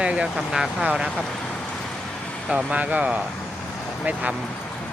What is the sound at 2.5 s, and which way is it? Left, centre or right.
Speech, centre.